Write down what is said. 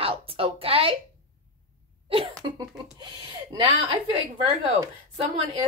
Out, okay? Now, I feel like Virgo, someone